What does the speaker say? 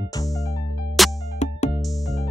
(no speech)